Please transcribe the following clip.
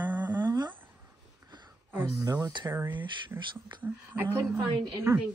Or military-ish or something. I couldn't find anything.